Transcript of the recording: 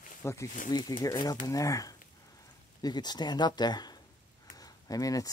Look, you could get right up in there. You could stand up there. I mean, it's